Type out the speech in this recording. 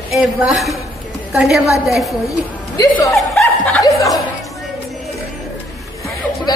Ever can never die for you. This one. This one.